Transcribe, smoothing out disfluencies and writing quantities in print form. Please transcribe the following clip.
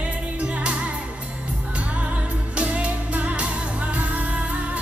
Night, unbreak my heart.